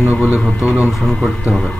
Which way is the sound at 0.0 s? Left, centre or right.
Right.